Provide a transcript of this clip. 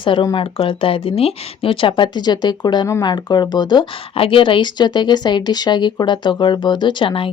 Serve ಮಾಡ್ಕೊಳ್ತಾ ಇದ್ದೀನಿ. ನೀವು ಚಪಾತಿ ಜೊತೆ ಕೂಡ ಮಾಡ್ಕೊಳ್ಬೋದು, ಹಾಗೆ ರೈಸ್ ಜೊತೆಗೆ ಸೈಡ್ ಡಿಶ್ ಆಗಿ ಕೂಡ ತೊಗೊಳ್ಬೋದು, ಚೆನ್ನಾಗಿ.